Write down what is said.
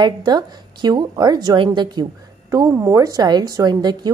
At the queue or join the queue. Two more childs joined the queue.